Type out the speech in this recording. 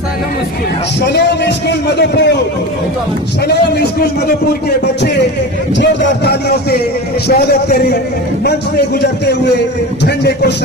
Shalom school Madhupur, Shalom school Madhupur के बच्चे जोरदार तालियों से स्वागत करें। मंच से गुजरते हुए झंडे को।